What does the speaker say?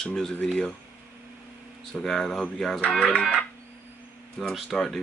Music video. So guys, I hope you guys are ready. We're gonna start the